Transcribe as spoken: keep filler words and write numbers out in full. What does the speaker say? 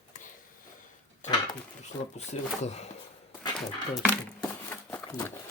Так, тут прийшла посилка. Так, далі тут.